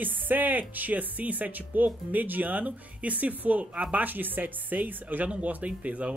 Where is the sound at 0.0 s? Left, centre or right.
Right.